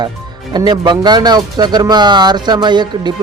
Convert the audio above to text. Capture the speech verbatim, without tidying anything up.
અને બંગાળના ઉપસાગરમાં આરસામાં એક.